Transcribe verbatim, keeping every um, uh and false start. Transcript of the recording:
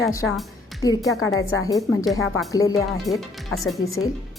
अशा तिरक्या काढायच्या आहेत, म्हणजे ह्या वाकलेल्या आहेत असं दिसेल.